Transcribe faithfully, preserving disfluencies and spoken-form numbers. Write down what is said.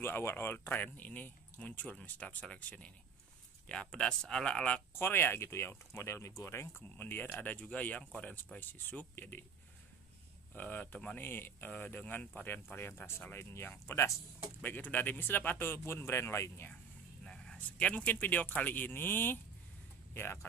Awal-awal tren ini muncul Mie Sedaap Selection ini. Ya, pedas ala-ala Korea gitu ya untuk model mie goreng. Kemudian ada juga yang Korean spicy soup, jadi eh, temani eh, dengan varian-varian rasa lain yang pedas, baik itu dari Mie Sedaap ataupun brand lainnya. Nah, sekian mungkin video kali ini ya.